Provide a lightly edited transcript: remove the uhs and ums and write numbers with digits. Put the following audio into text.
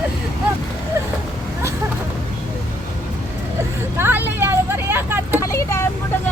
காலைல அது குறையா கட்டு டைம் கொடுங்க.